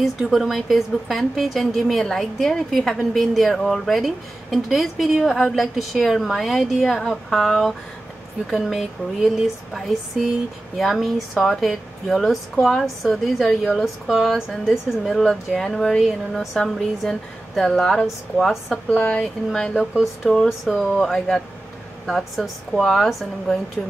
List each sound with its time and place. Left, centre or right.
0.0 s a woman's voice: centre
10.8 s a woman's voice: centre
18.0 s a woman's voice: centre
18.9 s speech: left
19.9 s a woman's voice: centre
20.7 s a woman's voice: centre